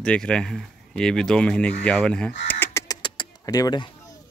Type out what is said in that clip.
देख रहे हैं ये भी 2 महीने की गाभन है। हटिए बड़े।